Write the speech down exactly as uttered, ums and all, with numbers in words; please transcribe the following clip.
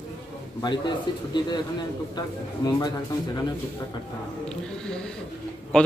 বাড়িতে এসেছি ছুটিতে, এখানে টুকটাক মুম্বাই থাকতাম, সেখানে টুকটাক কাটতাম। কত?